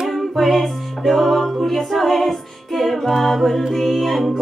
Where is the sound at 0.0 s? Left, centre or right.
Centre.